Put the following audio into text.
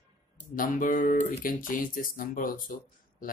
Number, you can change this number also.